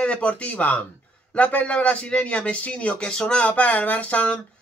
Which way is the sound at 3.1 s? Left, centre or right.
Centre.